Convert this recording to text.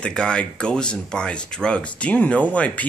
The guy goes and buys drugs. Do you know why people